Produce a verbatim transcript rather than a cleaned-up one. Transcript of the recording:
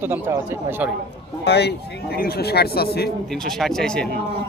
কত দাম চাওয়া আছে ভাই? সরি। ভাই, তিনশো ষাট আছে। তিনশো ষাট চাইছেন।